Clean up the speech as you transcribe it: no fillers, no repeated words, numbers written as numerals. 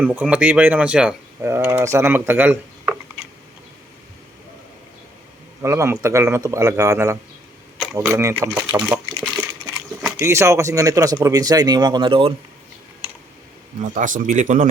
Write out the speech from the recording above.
Mukhang matibay naman siya. Kaya sana magtagal. Malamang magtagal naman ito, alagaan na lang. Huwag lang yung tambak-tambak. Yung isa ko kasi ganito nasa probinsya, iniwan ko na doon. Mataas ang bili ko noon.